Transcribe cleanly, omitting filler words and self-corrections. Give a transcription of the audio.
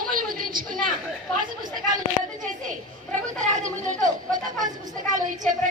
ముద్రించుకున్న pass పుస్తకాలను రద్దు చేసి ప్రభుత్వ రాజముద్రతో కొత్త పాసు పుస్తకాలు ఇచ్చే.